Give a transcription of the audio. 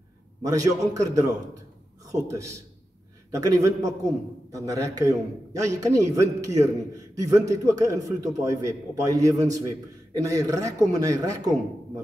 Maar as jou ankerdraad God is, dan kan die wind maar kom, dan rek hy hom. Ja, jy kan nie die wind keer nie. Die wind het ook 'n invloed op daai web, op daai lewensweb. En hy rek hom en hy rek hom, maar